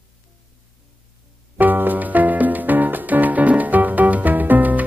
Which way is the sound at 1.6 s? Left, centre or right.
Right.